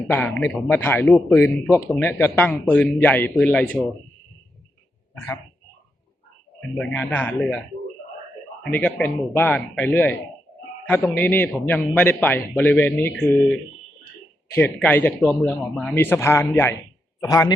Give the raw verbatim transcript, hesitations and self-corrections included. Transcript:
ต่างๆนี่ผมมาถ่ายรูปปืนพวกตรงเนี้ยจะตั้งปืนใหญ่ปืนไรโชว์ นะครับ เป็นหน่วยงานทหารเรือ อันนี้ก็เป็นหมู่บ้านไปเรื่อย ถ้าตรงนี้นี่ผมยังไม่ได้ไปบริเวณนี้คือ เขตไกลจากตัวเมืองออกมา มีสะพานใหญ่ สะพานนี้